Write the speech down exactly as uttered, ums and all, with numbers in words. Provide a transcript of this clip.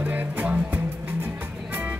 De tu amor.